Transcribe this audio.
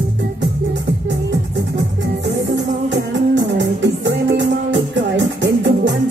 สวยต้องมองกันหน่อยสวยไม่มองไม่ปล่อยเห็นทุกวัน